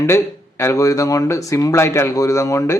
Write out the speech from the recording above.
Algorithm കൊണ്ട്, സിമ്പിളായിട്ട് algorithm കൊണ്ട്.